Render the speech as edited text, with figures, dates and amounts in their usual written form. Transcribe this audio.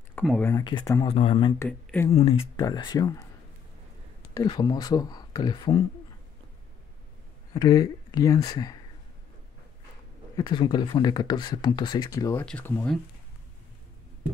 Como ven, aquí estamos nuevamente en una instalación del famoso calefón Reliance. Este es un calefón de 14.6 kilovatios, como ven.